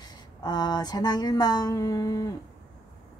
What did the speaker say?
천황일망.